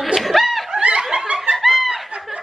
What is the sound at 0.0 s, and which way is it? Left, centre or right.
Snicker, centre.